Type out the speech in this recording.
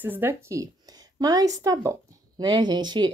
Esses daqui. Mas tá bom, né, gente?